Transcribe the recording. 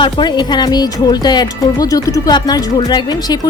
তারপরে এখানে আমি ঝোলটা অ্যাড করব, যতটুকু আপনার ঝোল রাখবেন সেই।